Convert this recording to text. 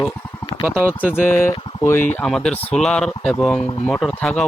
কথা হচ্ছে যে ওই আমাদের সোলার এবং মোটর থাকা।